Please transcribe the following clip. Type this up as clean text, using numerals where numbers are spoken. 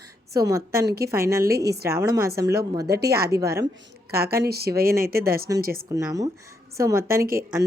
So మొత్తానికి finally ఈ శ్రావణ మాసంలో మొదటి ఆదివారం కాకాని శివయ్యనైతే దర్శనం చేసుకున్నాము. సో మొత్తానికి.